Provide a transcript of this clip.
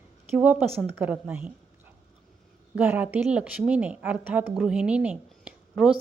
किंवा पसंत करत नाही. घरातील लक्ष्मीने अर्थात गृहिणीने रोज.